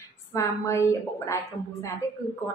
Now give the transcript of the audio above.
ស្វាមីឪពុកម្ដាយក្រុមគ្រួសារទេគឺគាត់។